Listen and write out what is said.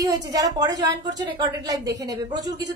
হয়েছে। যারা পরে জয়েন করছে, রেকর্ডেড লাইভ দেখে নেবে, প্রচুর কিছু।